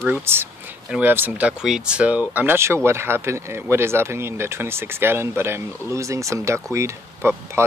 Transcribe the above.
Roots, and we have some duckweed. So I'm not sure what is happening in the 26 gallon, but I'm losing some duckweed,